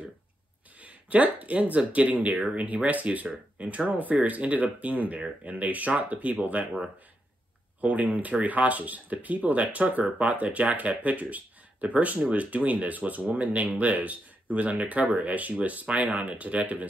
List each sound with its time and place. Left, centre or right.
0.7 s speech: right
7.8 s speech: right